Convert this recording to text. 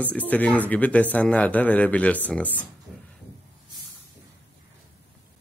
İstediğiniz gibi desenler de verebilirsiniz.